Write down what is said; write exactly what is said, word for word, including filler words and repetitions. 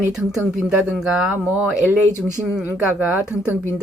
텅텅 빈다든가 뭐 엘에이 중심가가 텅텅 빈다.